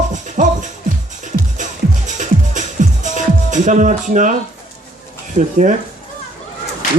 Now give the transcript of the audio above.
Hop! Witamy Marcina. Świetnie.